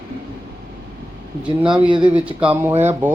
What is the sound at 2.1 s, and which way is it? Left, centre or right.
Speech, centre.